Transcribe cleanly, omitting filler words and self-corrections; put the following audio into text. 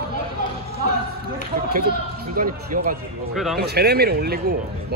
계속 중간이 비어가지고. 그래, 그럼 제레미를 올리고.